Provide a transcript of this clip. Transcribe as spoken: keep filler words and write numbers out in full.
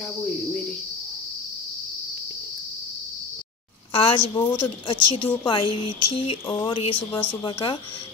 खराब हुई मेरी। आज बहुत अच्छी धूप आई हुई थी और ये सुबह सुबह का।